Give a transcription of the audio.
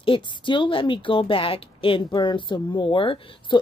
It still let me go back and burn some more. So